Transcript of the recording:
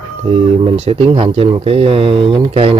Thì mình sẽ tiến hành trên một cái nhánh cây.